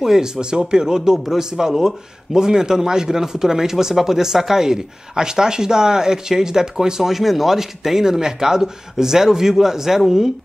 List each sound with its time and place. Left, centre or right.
0.0 s speech: centre
0.4 s speech: right
7.1 s speech: centre